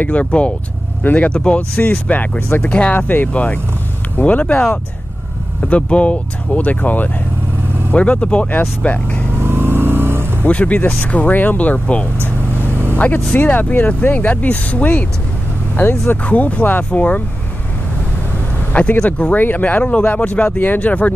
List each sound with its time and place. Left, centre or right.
0.0 s speech: left
9.4 s vehicle: right
10.4 s speech: left
18.7 s speech: left